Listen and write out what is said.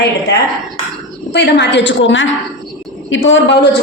எடுத்தேன். இப்போ இதை மாற்றி வச்சுக்கோங்க. இப்போ ஒரு பவுல் வச்சு.